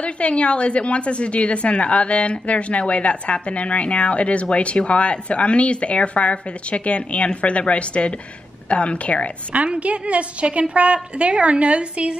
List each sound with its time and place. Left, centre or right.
0.0 s a woman's voice: left
9.8 s a woman's voice: right